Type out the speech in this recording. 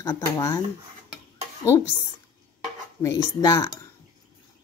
Katawan. Oops! May isda.